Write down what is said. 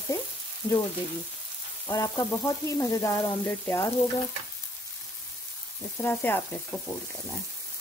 से जोड़ देगी और आपका बहुत ही मज़ेदार ऑमलेट तैयार होगा। इस तरह से आपने इसको फोल्ड करना है।